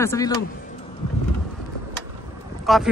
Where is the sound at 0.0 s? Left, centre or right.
Centre.